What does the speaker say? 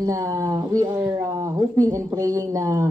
We are hoping and praying na.